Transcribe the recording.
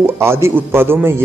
आदि उत्पादों में।